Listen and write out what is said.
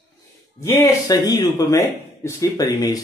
ये सही रूप में इसकी परिमेय।